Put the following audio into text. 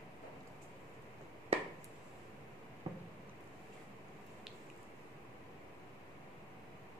(no speech)